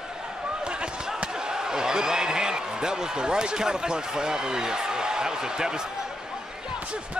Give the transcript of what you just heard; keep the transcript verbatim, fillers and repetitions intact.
Oh, good right hand. And that was the right counterpunch for Alvarez. That was a devastating.